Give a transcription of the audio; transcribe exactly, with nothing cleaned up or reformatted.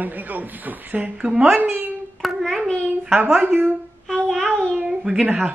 Say good morning. Good morning. How are you? How are you? We're gonna have